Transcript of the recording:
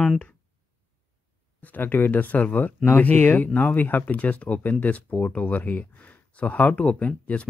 Just activate the server. Now here, now we have to just open this port over here. So how to open? Just